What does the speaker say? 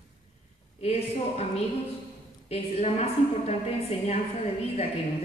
Eso, amigos, es la más importante enseñanza de vida que nos